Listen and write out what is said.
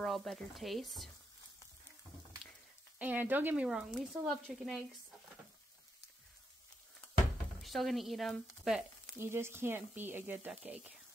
Overall better taste. And don't get me wrong, we still love chicken eggs. We're still gonna eat them, but you just can't beat a good duck egg.